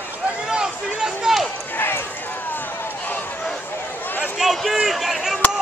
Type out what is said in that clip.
Take it off, see, let's go. Let's go, D. Gotta hit him.